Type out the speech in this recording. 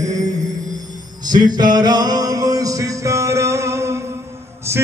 Sitaram Sitaram.